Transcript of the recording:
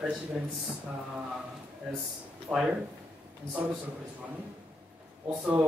Batch events as fired and ServiceWorker is running. Also,